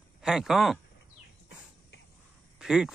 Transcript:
Hei ko. Fit.